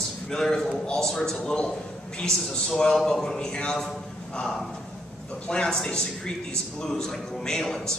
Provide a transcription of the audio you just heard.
Familiar with all sorts of little pieces of soil, but when we have the plants, they secrete these glues like glomalins.